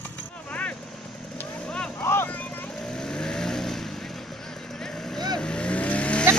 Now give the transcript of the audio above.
จะ